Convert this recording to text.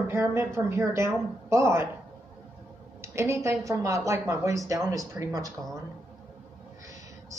Impairment from here down, but anything from my waist down is pretty much gone.